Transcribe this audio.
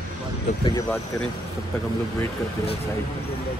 जब तक ये बात करें तब तक हम लोग वेट करते हैं साइड पर।